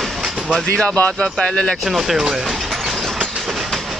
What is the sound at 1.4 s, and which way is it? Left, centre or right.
Speech, left.